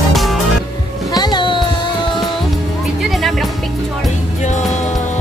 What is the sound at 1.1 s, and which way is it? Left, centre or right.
Music, centre.